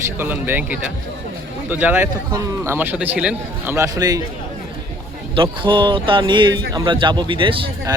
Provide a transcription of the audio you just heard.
কল্যাণ bank এটা। তো যারা এতক্ষণ আমার সাথে ছিলেন, আমরা আসলেই দক্ষতা নিয়েই আমরা যাব বিদেশ।